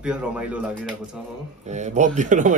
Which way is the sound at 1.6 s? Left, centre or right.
Right.